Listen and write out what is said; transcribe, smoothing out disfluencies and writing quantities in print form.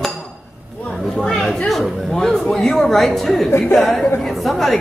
We're doing a magic show, man. One. Well, you were right too. You got it. Somebody.